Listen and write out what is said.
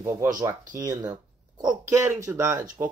Vovó Joaquina, qualquer entidade,